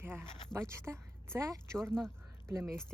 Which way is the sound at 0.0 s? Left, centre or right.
Centre.